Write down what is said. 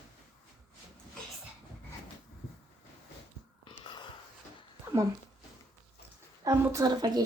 Neyse. Tamam. Ben bu tarafa geçtim.